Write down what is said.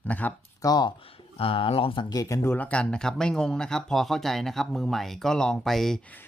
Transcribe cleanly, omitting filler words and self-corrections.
นะครับ ก็ ลองสังเกตกันดูแล้วกันนะครับ ไม่งงนะครับ พอเข้าใจนะครับ มือใหม่ก็ลองไป